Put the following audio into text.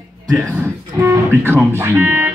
Death becomes you.